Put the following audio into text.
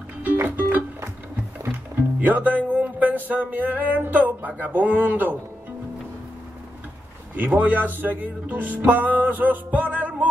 Yo tengo un pensamiento vagabundo y voy a seguir tus pasos por el mundo.